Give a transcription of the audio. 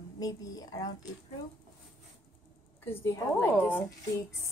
Maybe around April, because they have like this big.